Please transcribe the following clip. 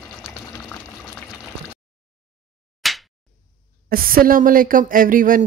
Assalamu alaikum everyone.